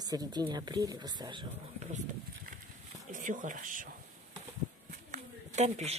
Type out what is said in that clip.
В середине апреля высаживала. Просто все хорошо. Там пишет.